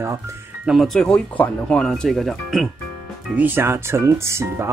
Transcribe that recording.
啊。那么最后一款的话呢，这个叫余霞晨起吧。